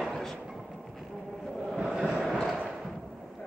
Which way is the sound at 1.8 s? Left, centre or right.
Centre.